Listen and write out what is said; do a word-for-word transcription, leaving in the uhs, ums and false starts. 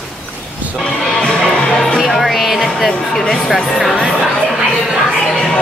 We are in the cutest restaurant.